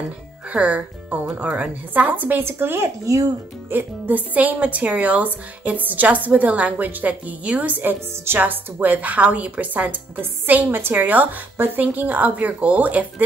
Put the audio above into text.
Her own or on his own. That's basically it. The same materials, it's just with the language that you use, it's just with how you present the same material, but thinking of your goal. If